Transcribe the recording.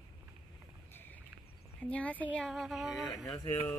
안녕하세요. 네, 안녕하세요.